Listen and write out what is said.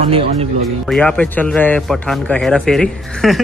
Only vlogging. तो यहाँ पे चल रहा है पठान का हेरा फेरी।